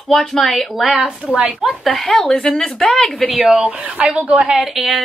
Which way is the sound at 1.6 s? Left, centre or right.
Centre.